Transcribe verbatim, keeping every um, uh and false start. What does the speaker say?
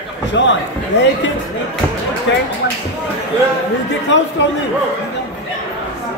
Sean. Leg kicks. Okay. When you get close, throw knees.